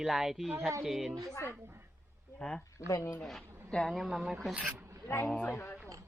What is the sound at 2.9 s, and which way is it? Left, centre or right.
Speech, left.